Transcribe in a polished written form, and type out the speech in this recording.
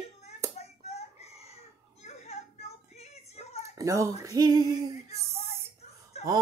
No peace.